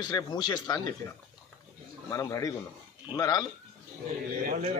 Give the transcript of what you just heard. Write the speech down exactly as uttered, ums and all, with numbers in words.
రేపు మూసేస్తా అని చెప్పిన. మనం రెడీగా ఉన్నాం. ఉన్నారా వాళ్ళు?